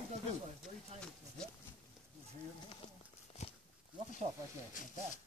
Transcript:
Go this way. Where are you tying it to? Yep. Rough and tough right there. Like that.